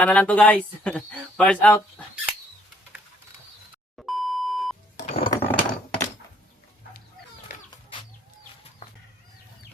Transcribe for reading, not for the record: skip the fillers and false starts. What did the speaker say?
Na lang to, guys. First out.